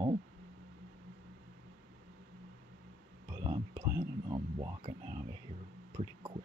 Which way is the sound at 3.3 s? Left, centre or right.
Centre.